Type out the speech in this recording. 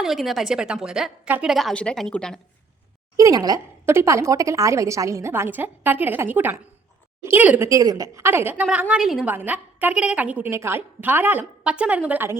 നിങ്ങൾക്ക് ഇന്ന് പരിചയപ്പെടുത്താൻ പോകുന്നത് കർക്കിടക ഔഷധ കഞ്ഞിക്കൂട്ടാണ്. ഇത് ഞങ്ങൾ തൊട്ടിൽപ്പാലം കോട്ടക്കൽ ആര്യവൈദ്യശാലയിൽ നിന്ന് വാങ്ങിച്ച കർക്കിടക കഞ്ഞിക്കൂട്ടാണ്. ഇതിലൊരു പ്രത്യേകതയുണ്ട്. അതായത് നമ്മൾ അങ്ങാടിയിൽ നിന്നും വാങ്ങുന്ന കർക്കിടക കഞ്ഞിക്കൂട്ടിനേക്കാൾ ധാരാളം പച്ചമരുന്നുകൾ അടങ്ങി.